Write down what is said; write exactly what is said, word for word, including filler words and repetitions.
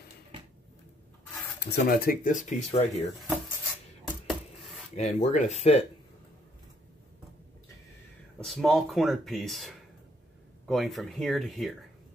So I'm gonna take this piece right here, and we're gonna fit a small corner piece going from here to here.